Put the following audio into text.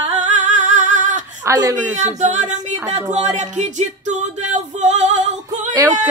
Aleluia, Tu me adora, me dá glória, que de tudo eu vou cuidar. Eu